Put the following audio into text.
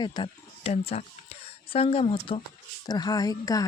येतात, त्यांचा संगम होतो. तर हा आहे घाट.